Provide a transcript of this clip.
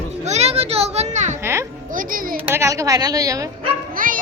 ওই দেখো জগন্নাথ। হ্যাঁ, ওই যে। তাহলে কালকে ফাইনাল হয়ে যাবে। না।